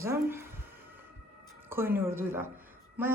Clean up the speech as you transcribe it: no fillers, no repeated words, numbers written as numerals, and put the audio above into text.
Koyun yoğurduyla.